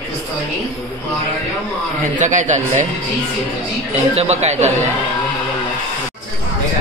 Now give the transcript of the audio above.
ह्यांचं काय चाललंय? ह्यांचं बघ काय चाललंय.